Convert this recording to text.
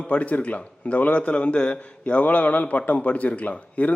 படிச்சிருக்கலாம். இந்த உலகத்தில் வந்து எவ்வளோ வேணாலும் பட்டம் படிச்சிருக்கலாம்.